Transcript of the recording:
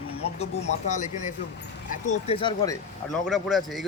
মদ্যপ মাতাল এখানে এসব এত অত্যাচার করে আর নগরা পড়ে আছে।